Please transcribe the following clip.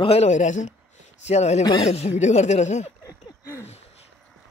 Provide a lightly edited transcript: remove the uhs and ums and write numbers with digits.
रमाइलो भइरहेछ। स्याल भाइले मलाई भिडियो गर्दै रहेछ।